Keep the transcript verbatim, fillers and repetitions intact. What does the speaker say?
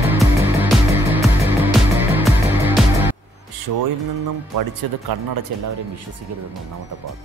ഷോയിൽ നിന്നും പഠിച്ചത് കണ്ണടച്ച് എല്ലാവരെയും വിശ്വസിക്കരുതെന്ന് ഒന്നാമത്തെ പാഠം.